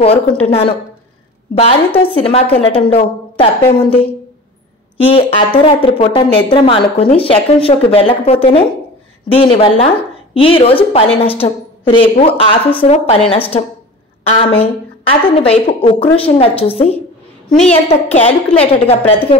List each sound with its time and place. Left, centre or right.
0.0 s a woman's voice: left
2.0 s a woman's voice: left
14.6 s a woman's voice: left